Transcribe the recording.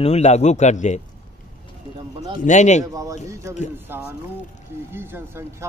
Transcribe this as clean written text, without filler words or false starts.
लागू कर दे। नहीं। बाबा जी, जब इंसानों की ही जनसंख्या।